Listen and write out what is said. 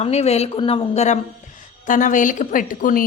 శ్రావణి వేలుకున్న ఉంగరం తన వేలికి పెట్టుకుని.